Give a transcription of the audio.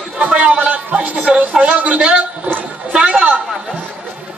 कृपया मला स्पष्ट करून सांगा गुरुदेव, सांगा.